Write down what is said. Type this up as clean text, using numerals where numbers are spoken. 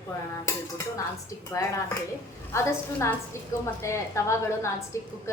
ಅಂತ ಹೇಳ್ಬಿಟ್ಟು non stick ಬೇಡ ಅಂತೇಳಿ ಆದಷ್ಟು ನಾನ್ ಸ್ಟಿಕ್ಕು ಮತ್ತು ತವಾಗಳು, non stick cooker.